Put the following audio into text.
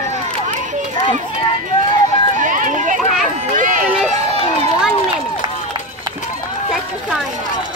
It has to be finished in 1 minute. Set the timer.